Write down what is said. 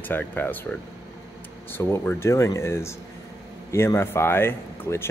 Tag password. So what we're doing is EMFI glitch.